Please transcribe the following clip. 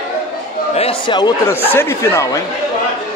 Essa é a outra semifinal, hein?